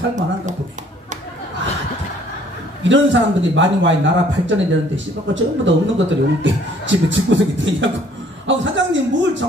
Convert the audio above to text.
살만한가 보네. 이런 사람들이 많이 와야 나라 발전이 되는데 씨발 전부 다 없는 것들이 온 게 집에 집구석이 되냐고. 아, 사장님 뭘.